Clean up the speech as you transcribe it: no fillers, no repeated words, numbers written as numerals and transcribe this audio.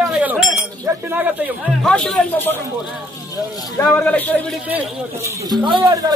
யானைகளும் 8 நாகத்தையும் காட்டுவேன் பக்கம் போல் தேவர்களை சிறைபிடித்து தலையாறு.